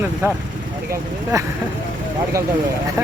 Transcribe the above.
Sir.